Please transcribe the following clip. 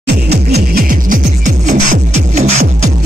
(no speech)